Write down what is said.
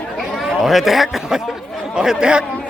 เอาให้แตก เอาให้แตก